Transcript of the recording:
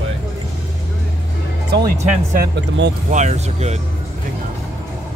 It's only 10 cent, but the multipliers are good. Hang on.